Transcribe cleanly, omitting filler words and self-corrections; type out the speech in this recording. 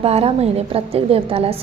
12 महिने प्रत्येक देवताला.